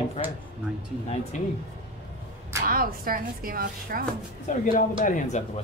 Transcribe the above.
Price. 19. 19. Wow, starting this game off strong. So we get all the bad hands out of the way.